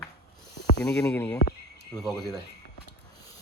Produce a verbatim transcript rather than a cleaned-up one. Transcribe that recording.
Gini gini gini. ഒന്ന് focus ചെയ്തേ.